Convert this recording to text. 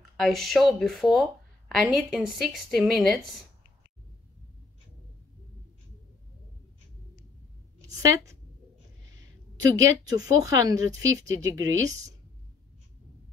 I showed before, I need in 60 minutes. Set to get to 450 degrees.